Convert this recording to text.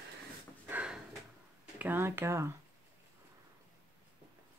Gaga.